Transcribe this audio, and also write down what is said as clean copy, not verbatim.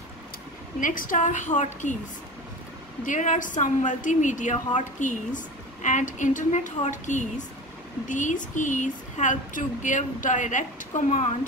Next are hotkeys. There are some multimedia hotkeys and internet hotkeys. These keys help to give direct command.